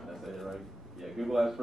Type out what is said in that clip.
Did I say it right? Yeah, Google Apps.